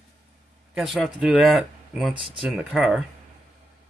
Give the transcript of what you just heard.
Guess I'll have to do that once it's in the car.